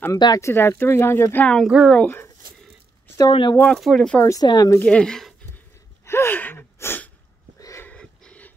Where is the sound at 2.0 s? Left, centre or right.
Left.